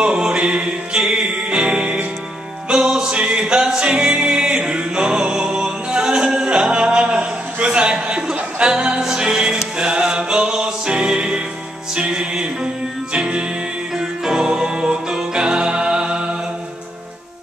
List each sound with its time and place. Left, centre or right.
0.0 s music: centre